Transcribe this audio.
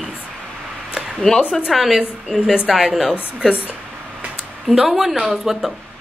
Most of the time it's misdiagnosed because no one knows what the